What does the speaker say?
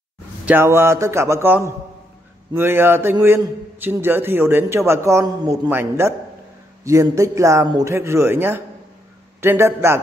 Chào tất cả bà con. Người Tây Nguyên xin giới thiệu đến cho bà con một mảnh đất diện tích là 1,5 héc nhé. Trên đất đã